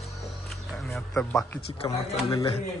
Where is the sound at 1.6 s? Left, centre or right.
Centre.